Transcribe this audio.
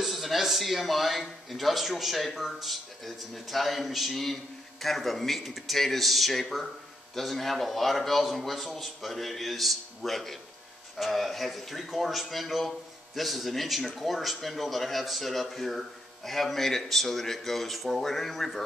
This is an SCMI industrial shaper. It's an Italian machine, kind of a meat and potatoes shaper. Doesn't have a lot of bells and whistles, but it is rugged. Has a 3/4 spindle. This is an 1.25 inch spindle that I have set up here. I have made it so that it goes forward and reverse.